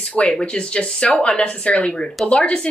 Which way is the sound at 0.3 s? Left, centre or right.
Centre.